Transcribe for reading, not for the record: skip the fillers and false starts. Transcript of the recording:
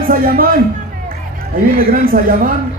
Saiyaman. Ahí viene el gran Saiyaman.